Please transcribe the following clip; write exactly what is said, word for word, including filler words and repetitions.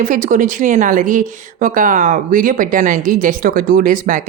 Benefits గురించి నేను already ఒక వీడియో పెట్టానండి, జస్ట్ ఒక two days back.